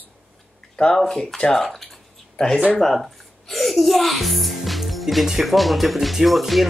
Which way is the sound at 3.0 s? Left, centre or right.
Centre.